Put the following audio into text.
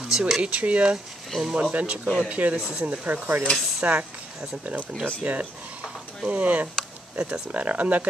Two atria and one ventricle up here. This is in the pericardial sac. Hasn't been opened up yet. Yeah, that doesn't matter. I'm not going.